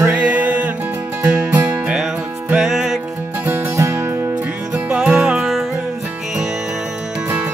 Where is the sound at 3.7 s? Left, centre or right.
Right.